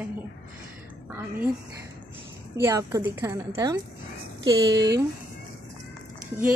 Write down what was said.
आमीन। ये आपको दिखाना था कि ये।